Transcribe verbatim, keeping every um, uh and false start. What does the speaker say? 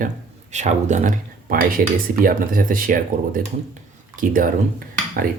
সাবুদানার পায়েসের রেসিপি আপনাদের সাথে শেয়ার করব। দেখুন কি দারুণ। আর এই।